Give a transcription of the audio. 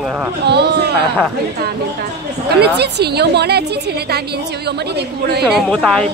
啊。哦，係啊。明白明白。咁你之前有冇咧？之前你戴面罩有冇呢啲顧慮咧？我冇戴。